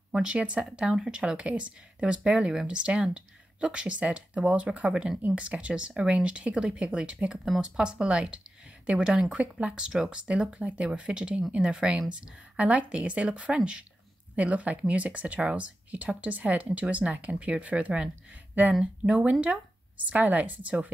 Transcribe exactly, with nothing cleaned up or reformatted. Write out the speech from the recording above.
Once she had set down her cello case, there was barely room to stand. "Look," she said. The walls were covered in ink sketches, arranged higgledy-piggledy to pick up the most possible light. They were done in quick black strokes. They looked like they were fidgeting in their frames. "I like these. They look French." "They look like music," said Charles. He tucked his head into his neck and peered further in. Then, "No window?" "Skylight," said Sophy.